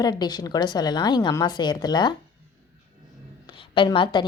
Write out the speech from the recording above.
டிஷ்ஷுன்னு கூட சொல்லலாம் எங்கள் அம்மா செய்கிறதுல. இப்போ இந்த மாதிரி தனியாக.